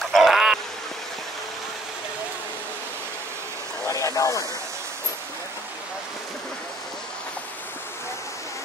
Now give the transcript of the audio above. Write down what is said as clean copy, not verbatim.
What are you doing?